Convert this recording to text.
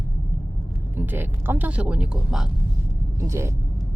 이제 검정색 옷 입고 막 이제.